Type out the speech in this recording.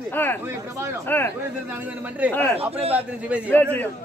அப்படி பார்த்து சிவேஜியம்.